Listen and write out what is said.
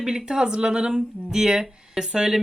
Birlikte hazırlanalım diye söylemiştim.